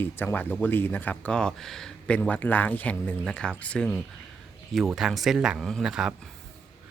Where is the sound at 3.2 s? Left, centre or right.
Centre.